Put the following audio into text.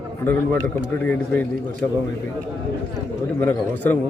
Under ground water కంప్లీట్గా ఎండిపోయింది, వర్షాభావం అయిపోయింది. కాబట్టి మనకు అవసరము.